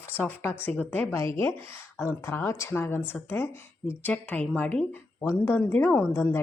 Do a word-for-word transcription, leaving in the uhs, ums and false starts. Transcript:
ಸಾಫ್ಟಾಗಿ ಸಿಗುತ್ತೆ ಬಾಯಿಗೆ, ಅದೊಂಥರ ಚೆನ್ನಾಗಿ ಅನಿಸುತ್ತೆ. ನಿಜ ಟ್ರೈ ಮಾಡಿ. ಒಂದೊಂದು ದಿನ ಒಂದೊಂದು.